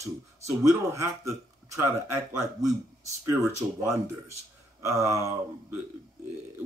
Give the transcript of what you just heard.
So we don't have to try to act like we spiritual wonders.